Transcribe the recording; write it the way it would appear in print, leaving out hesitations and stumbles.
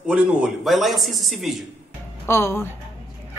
Olho no olho. Vai lá e assista esse vídeo. Oo.